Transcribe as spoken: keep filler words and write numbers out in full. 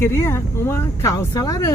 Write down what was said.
Queria uma calça laranja.